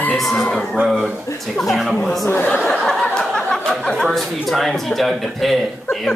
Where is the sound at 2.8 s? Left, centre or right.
Centre.